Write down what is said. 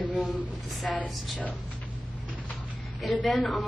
The room with the saddest chill. It had been almost